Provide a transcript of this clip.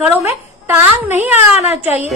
घरों में टांग नहीं अड़ाना चाहिए।